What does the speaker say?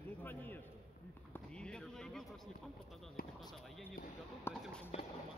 Ну, конечно. И я туда вопрос не в том, попадал, не попадал, а я не был готов, затем он начал.